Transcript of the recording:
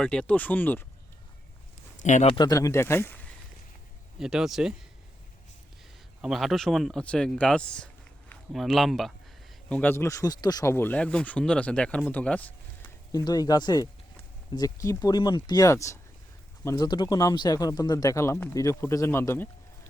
Quality এত সুন্দর। আর আপনাদের আমি দেখাই, এটা হচ্ছে আমার হাঁটুর সমান হচ্ছে গাছ, মানে লম্বা, এবং গাছগুলো সুস্থ সবল, একদম সুন্দর আছে, দেখার মতো গাছ। কিন্তু এই গাছে যে কি পরিমাণ পেঁয়াজ, মানে যতটুকু নামছে এখন আপনাদের দেখালাম ভিডিও ফুটেজের মাধ্যমে।